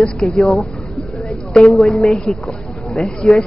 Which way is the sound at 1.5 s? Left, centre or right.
Centre.